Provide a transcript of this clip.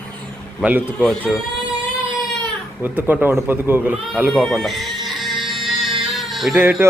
మళ్ళీ ఉత్తుకోవచ్చు. ఉత్తుకుంటూ ఉండు పొద్దుగూకులు అల్లుకోకుండా. ఇటు ఇటు.